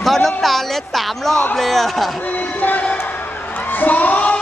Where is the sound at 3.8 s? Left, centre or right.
Left.